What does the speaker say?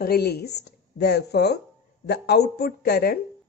released. Therefore, the output current